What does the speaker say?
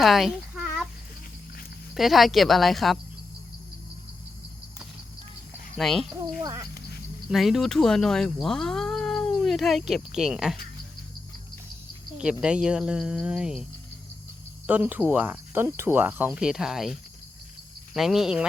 ทาย ครับ เพทายเก็บอะไรครับ ไหน ถั่ว ไหนดูถั่วหน่อย ว้าวเพทายเก็บเก่งอะเก็บได้เยอะเลย ต้นถั่ว ต้นถั่วของเพทาย ไหนมีอีกไหม